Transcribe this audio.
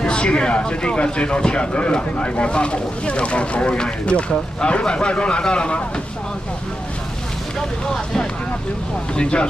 四个啊，这个煎炉切得啦，来500块，要够多一点。 6颗。啊，500块都拿到了吗？真正。